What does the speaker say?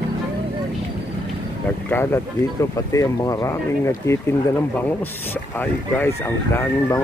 Nagkalat dito pati ang mga raming nagtitinda ng bangos. Ay guys, ang daming bangos.